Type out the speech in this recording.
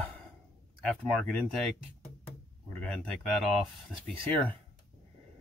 Aftermarket intake. We're gonna go ahead and take that off, this piece here.